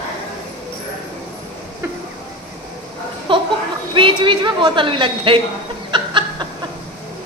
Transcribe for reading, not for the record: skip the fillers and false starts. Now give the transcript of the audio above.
बीच बीच में बोतल भी लग गई।